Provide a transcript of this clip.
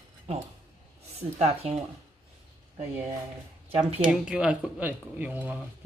哦，四大天王，这个也姜片。姜爱用吗？